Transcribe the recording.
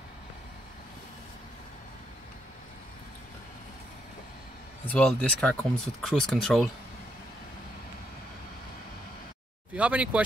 As well, this car comes with cruise control. If you have any questions,